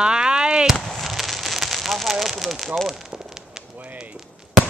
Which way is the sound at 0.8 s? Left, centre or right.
Centre.